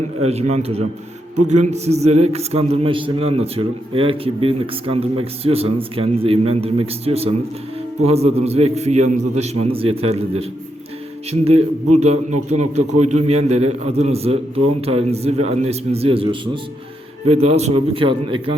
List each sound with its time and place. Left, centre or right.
0.2 s a man's voice: right
17.4 s a man's voice: right